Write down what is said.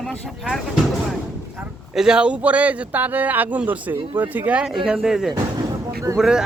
এই যে উপরে যে তারে আগুন ধরছে উপরে থেকে, এখান দিয়ে যে উপরে।